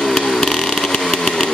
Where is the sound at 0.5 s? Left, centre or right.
Centre.